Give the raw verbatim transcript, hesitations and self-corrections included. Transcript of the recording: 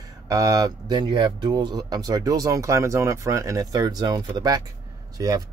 Uh, then you have dual, I'm sorry, dual zone climate zone up front and a third zone for the back. So you have